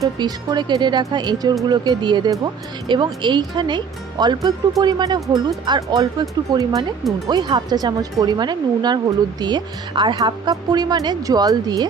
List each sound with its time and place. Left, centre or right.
0.0 s speech: centre